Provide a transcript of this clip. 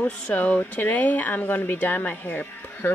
So today I'm going to be dyeing my hair purple.